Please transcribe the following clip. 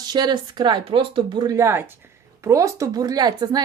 Через край, просто бурлять. Просто бурлять. Це, знаєте,